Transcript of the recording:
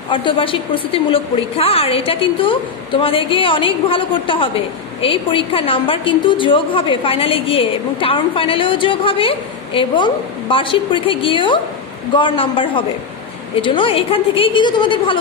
অর্ধবার্ষিক প্রস্তুতিমূলক পরীক্ষা। আর এটা কিন্তু তোমাদেরকে অনেক ভালো করতে হবে। এই পরীক্ষার নাম্বার কিন্তু যোগ হবে ফাইনালে গিয়ে, এবং টার্ম ফাইনালেও যোগ হবে এবং বার্ষিক পরীক্ষায় গিয়েও গড় নাম্বার হবে। এজন্য এখান থেকেই কিন্তু তোমাদের ভালো।